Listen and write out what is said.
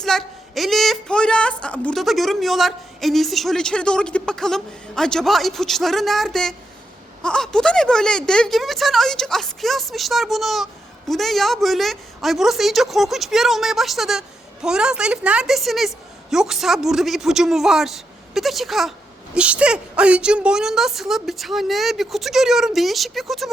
Elif, Poyraz. Aa, burada da görünmüyorlar. En iyisi şöyle içeri doğru gidip bakalım. Acaba ipuçları nerede? Aa, bu da ne böyle? Dev gibi bir tane ayıcık askıya asmışlar bunu. Bu ne ya böyle? Ay burası iyice korkunç bir yer olmaya başladı. Poyraz'la Elif neredesiniz? Yoksa burada bir ipucu mu var? Bir dakika. İşte ayıcığın boynunda asılı bir tane bir kutu görüyorum. Değişik bir kutu.